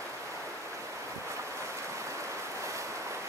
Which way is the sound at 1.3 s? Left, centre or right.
Right.